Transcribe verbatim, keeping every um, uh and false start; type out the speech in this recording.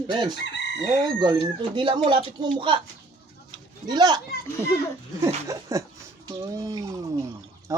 Friends. Oh, galing ito. Dila mo, lapit mo mukha. Dila. Hmm.